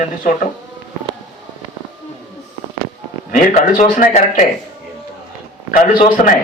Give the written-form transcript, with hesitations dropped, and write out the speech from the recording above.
ఎందుకు చూడటం? మీరు కళ్ళు చూస్తున్నాయి కరెక్టే, కళ్ళు చూస్తున్నాయి.